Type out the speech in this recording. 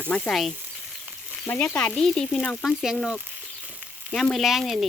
มาใส่ บรรยากาศดีดีพี่น้อง ฟังเสียงนก ยามมื้อแลงเนี่ยนี่